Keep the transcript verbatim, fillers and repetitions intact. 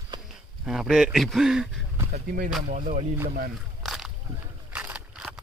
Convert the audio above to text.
அப்படியே இப்போ சத்தியமாக இது நம்ம வந்த வழி இல்லை மேன்.